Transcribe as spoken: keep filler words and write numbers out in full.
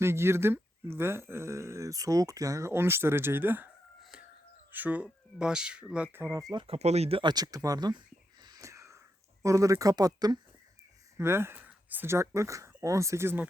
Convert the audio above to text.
Girdim ve e, soğuktu yani on üç dereceydi. Şu başla taraflar kapalıydı, açıktı pardon. Oraları kapattım ve sıcaklık on sekiz.